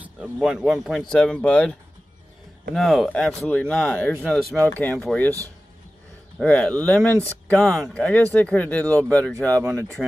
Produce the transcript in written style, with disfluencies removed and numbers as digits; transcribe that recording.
1.7 bud? No, absolutely not. Here's another smell can for you. Alright, lemon skunk. I guess they could have did a little better job on the trim.